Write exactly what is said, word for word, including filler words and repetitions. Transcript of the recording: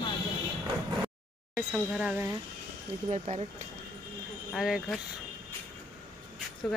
हम घर आ गए हैं। देखिए मेरे पैरेट आ गए घर। सो।